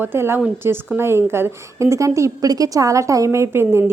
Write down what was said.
ఇలా ఉంచేసుకున్నా ఏం కాదు, ఎందుకంటే ఇప్పటికే చాలా టైం అయిపోయిందండి.